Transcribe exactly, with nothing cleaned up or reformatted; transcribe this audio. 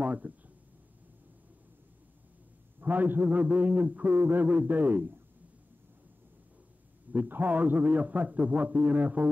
Markets. Prices are being improved every day because of the effect of what the N F O.